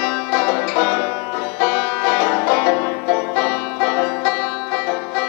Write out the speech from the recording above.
(no speech)